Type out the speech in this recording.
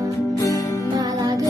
Ma la